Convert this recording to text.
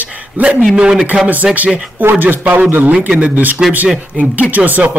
Let me know in the comment section or just follow the link in the description and get yourself a